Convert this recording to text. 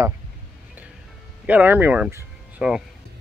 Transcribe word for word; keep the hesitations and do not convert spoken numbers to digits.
Got army worms, so.